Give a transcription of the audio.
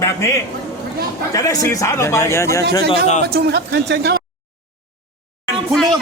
แบบนี้ จะได้สื่อสารออกไป เดี๋ยวเดี๋ยวเชิญก่อน ประชุมครับเชิญเข้า คุณรู้